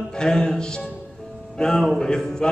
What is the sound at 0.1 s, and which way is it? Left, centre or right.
Music, centre.